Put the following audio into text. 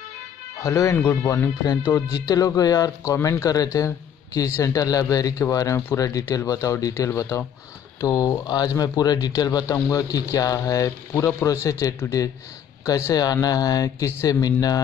Hello and good morning friend. तो जितने लोग यार कमेंट कर रहे थे कि सेंट्रल लाइब्रेरी के बारे में पूरा डिटेल बताओ, डिटेल बताओ, तो आज मैं पूरा डिटेल बताऊंगा कि क्या है पूरा process A to Z, कैसे आना है, किससे मिलना।